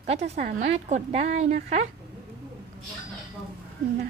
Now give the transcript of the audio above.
ก็จะสามารถกดได้นะคะ นี่นะ